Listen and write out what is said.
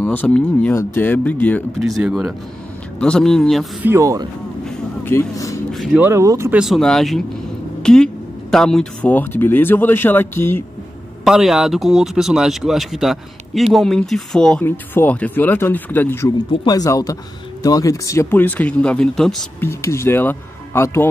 Nossa menininha, até brisei agora. Nossa menininha Fiora, ok? Fiora é outro personagem que tá muito forte, beleza? Eu vou deixar ela aqui pareado com outro personagem que eu acho que tá igualmente forte, muito forte. A Fiora tem uma dificuldade de jogo um pouco mais alta, então acredito que seja por isso que a gente não tá vendo tantos piques dela atualmente.